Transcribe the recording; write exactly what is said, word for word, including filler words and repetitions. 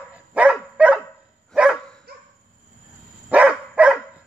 (no speech)